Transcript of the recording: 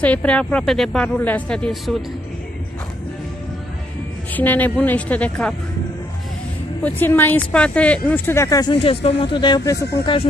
E prea aproape de barurile astea din sud și ne nebunește de cap. Puțin mai în spate, nu știu dacă ajunge zgomotul, dar eu presupun că ajunge.